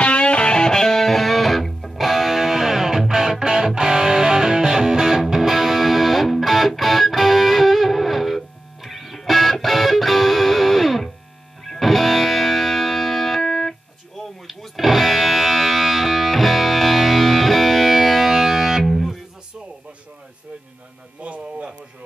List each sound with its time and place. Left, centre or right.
0.0 s music: left; by 18.9 s centre
18.9 s music: centre
21.2 s a sound: right